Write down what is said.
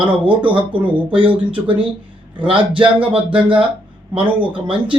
మన ఓటు హక్కును ఉపయోగించుకొని రాజ్యాంగబద్ధంగా మనం ఒక మంచి